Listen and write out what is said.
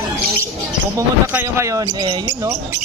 Kung pumunta kayo ngayon, eh, you know,